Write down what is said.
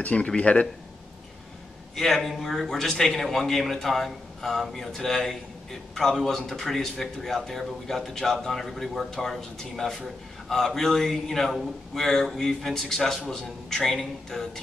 The team could be headed? Yeah, I mean, we're just taking it one game at a time. Today it probably wasn't the prettiest victory out there, but we got the job done. Everybody worked hard. It was a team effort. Really, where we've been successful is in training. The team.